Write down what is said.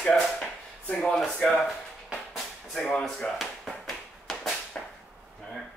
Scuff, single on the scuff, single on the scuff. All right.